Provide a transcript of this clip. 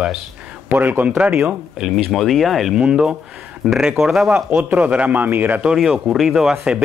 Por el contrario, el mismo día, El Mundo recordaba otro drama migratorio ocurrido hace